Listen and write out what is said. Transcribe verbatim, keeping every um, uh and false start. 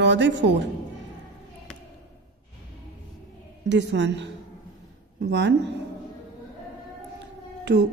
Draw the four. This one, one, two.